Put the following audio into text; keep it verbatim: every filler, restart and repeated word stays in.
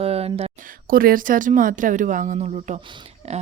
എന്താ courier charge മാത്രമേ അവർ വാങ്ങുന്നുള്ളൂ കേട്ടോ.